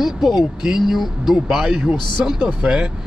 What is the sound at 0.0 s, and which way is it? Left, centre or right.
Speech, centre.